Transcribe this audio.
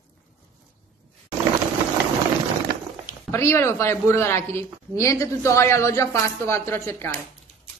Prima devo fare il burro d'arachidi. Niente tutorial, l'ho già fatto, vattelo a cercare.